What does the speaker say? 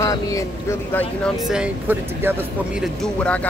Me and really, like, you know what I'm saying, put it together for me to do what I got.